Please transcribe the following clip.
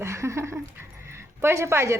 पैसे पाहिजेत.